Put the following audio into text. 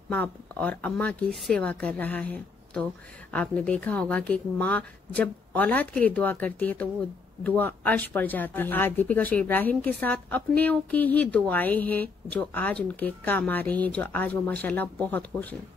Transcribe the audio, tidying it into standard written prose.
माँ और अम्मा की सेवा कर रहा है। तो आपने देखा होगा कि एक माँ जब औलाद के लिए दुआ करती है तो वो दुआ अर्श पर जाती है। आज दीपिका शेख इब्राहिम के साथ अपने की ही दुआएं हैं जो आज उनके काम आ रही हैं, जो आज वो माशाल्लाह बहुत खुश हैं।